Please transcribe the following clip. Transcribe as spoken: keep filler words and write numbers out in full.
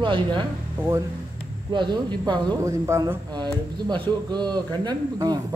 Keluar sini ha. Turun. Keluar tu simpang tu. Tu simpang tu. Ha, lepas tu masuk ke kanan pergi Ha. ke.